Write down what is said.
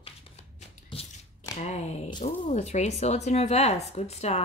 Okay. Ooh, the Three of Swords in reverse. Good start.